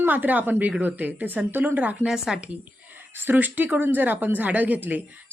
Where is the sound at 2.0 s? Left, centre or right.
Centre.